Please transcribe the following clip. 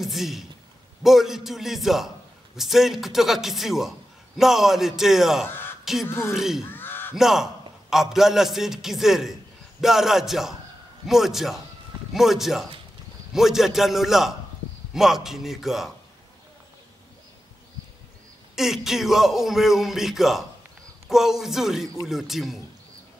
Boli tuliza Hussein kutoka Kisiwa na waletea Kiburi na Abdallah Said Kizere, daraja 1 1 1 5 la makinika. Ikiwa umeumbika kwa uzuri uliotimu.